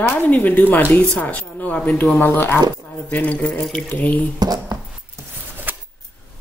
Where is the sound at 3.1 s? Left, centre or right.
Left.